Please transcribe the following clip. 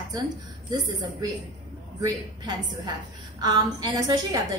Pattern, this is a great, great pants to have. And especially you have the